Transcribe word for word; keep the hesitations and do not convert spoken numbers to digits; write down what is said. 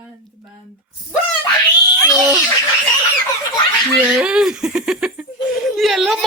ಎಲ್ಲ.